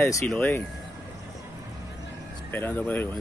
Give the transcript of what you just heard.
De Siloé. Esperando pues.